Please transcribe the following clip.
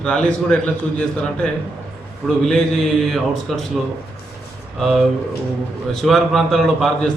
Trolleys కూడా ఎట్లా choose చేస్తారంటే ఇప్పుడు విలేజ్ అవుట్స్కట్స్లో శివారు ప్రాంతాలలో పార్క్ చేస్తారు.